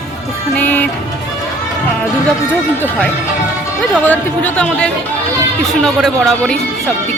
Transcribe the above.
এখানে দুর্গা পুজোও কিন্তু হয়। তবে জগদ্ধাত্রী পুজো তো আমাদের কৃষ্ণনগরে বরাবরই সব দিক।